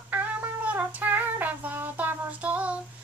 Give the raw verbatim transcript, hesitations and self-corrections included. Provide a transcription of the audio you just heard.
I'm a little tired of the devil's game.